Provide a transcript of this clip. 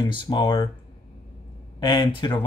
Smaller. And to the